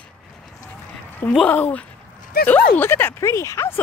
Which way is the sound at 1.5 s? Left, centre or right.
Centre.